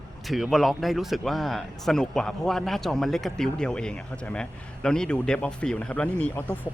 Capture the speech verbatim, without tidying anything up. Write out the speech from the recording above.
ถือ vlog ได้รู้สึกว่าสนุกกว่า เพราะว่าหน้าจอมันเล็กกระติ้วเดียวเองอะเข้าใจไหมแล้วนี่ดู depth of field นะครับ แล้วนี่มี auto.